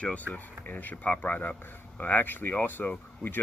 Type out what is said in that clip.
Joseph, and it should pop right up. Actually, also, we just